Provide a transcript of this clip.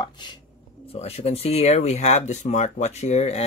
So as you can see here, we have the smartwatch here.